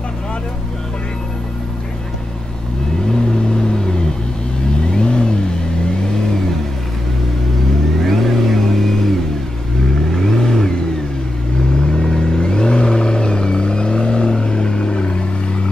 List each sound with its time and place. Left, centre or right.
3.1 s vehicle: left
4.9 s vehicle: left
8.1 s vehicle: centre
10.1 s vehicle: centre
11.8 s vehicle: centre